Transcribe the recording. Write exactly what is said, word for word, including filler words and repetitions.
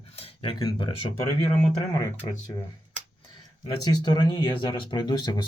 Як він бере. Що, перевіримо тример, як працює. На цій стороні я зараз пройдуся.